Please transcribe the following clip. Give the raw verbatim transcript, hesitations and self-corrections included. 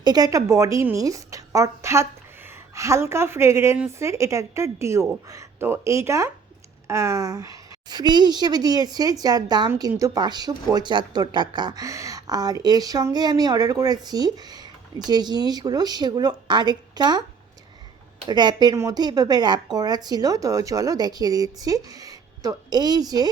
এটা একটা body mist, অর্থাৎ হালকা ফ্রেগরেন্সের এটা একটা ডিও। তো এইটা ফ্রি হিসেবে দিয়েছে, যার দাম কিন্তু পাঁচশো পঁচাত্তর টাকা। আর এর সঙ্গে আমি অর্ডার করেছি যে জিনিসগুলো, সেগুলো আরেকটা র্যাপের মধ্যে এভাবে র্যাপ করা ছিল। তো চলো দেখিয়ে দিচ্ছি। তো এই যে।